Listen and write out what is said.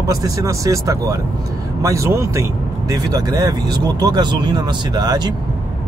Abastecer na sexta agora. Mas ontem, devido à greve, esgotou a gasolina na cidade.